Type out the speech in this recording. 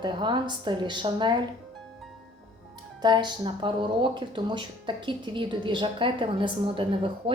Кардиган в стилі Шанель. Теж на пару років, тому що такі твідові жакети, вони з моди не виходять.